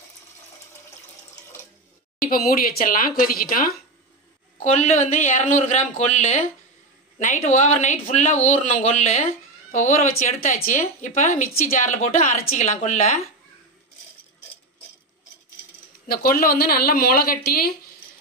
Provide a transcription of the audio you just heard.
இப்போ மூடி வச்சிடலாம், கொதிக்கிட்டோம். கொள்ளு வந்து 200 கிராம் கொள்ளு. Night over night ஃபுல்லாக ஊறணும் கொள்ளு. இப்போ ஊற வச்சு எடுத்தாச்சு. இப்போ மிக்சி ஜாரில் போட்டு அரைச்சிக்கலாம் கொள்ளை. இந்த கொள்ளை வந்து நல்லா முளை கட்டி